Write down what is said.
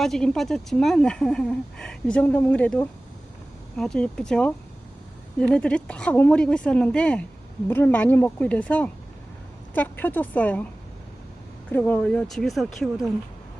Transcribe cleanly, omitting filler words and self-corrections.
빠지긴 빠졌지만 이 정도면 그래도 아주 예쁘죠. 얘네들이 딱 오므리고 있었는데 물을 많이 먹고 이래서 쫙 펴줬어요. 그리고 이 집에서 키우던